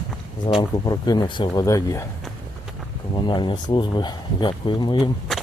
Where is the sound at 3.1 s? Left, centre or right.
Centre.